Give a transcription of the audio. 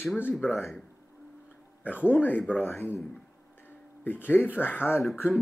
İbrahim. Ehuna İbrahim. Keyfe halükün?